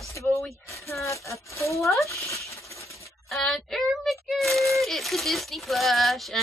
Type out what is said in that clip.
First of all, we have a plush, and oh my god, it's a Disney plush.